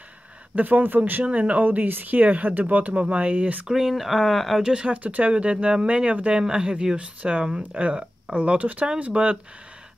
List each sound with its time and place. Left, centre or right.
0.6 s speech: right
1.2 s speech: right
2.1 s speech: right
3.6 s speech: centre
4.6 s speech: right
4.9 s speech: right